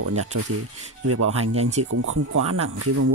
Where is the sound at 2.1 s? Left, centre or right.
Right.